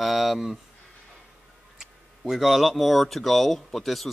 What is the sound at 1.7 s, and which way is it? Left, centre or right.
Speech, centre.